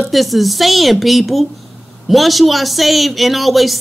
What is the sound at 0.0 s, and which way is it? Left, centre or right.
Speech, centre.